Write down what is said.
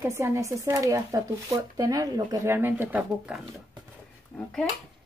Que sean necesarias hasta tú tener lo que realmente estás buscando. ¿Ok?